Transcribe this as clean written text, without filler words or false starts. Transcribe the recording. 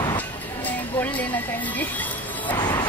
मैं गोल्ड लेना चाहूँगी।